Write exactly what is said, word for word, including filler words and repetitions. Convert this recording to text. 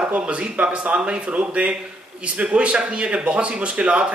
को मज़ीद पाकिस्तान में ही फ़रोग़ दें। इसमें कोई शक नहीं है कि बहुत सी मुश्किलात।